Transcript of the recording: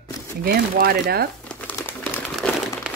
Again, wad it up.